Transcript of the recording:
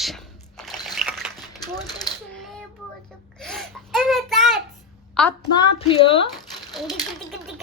Buradaki ne bulduk? Evet, at. At ne yapıyor? Dıkı dıkı dıkı.